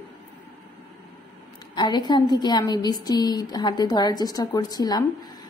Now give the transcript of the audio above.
আর এখান থেকে আমি বৃষ্টি হাতে ধরার চেষ্টা করছিলাম।